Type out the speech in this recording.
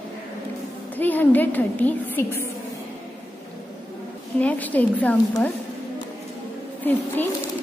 336. Next example, 15.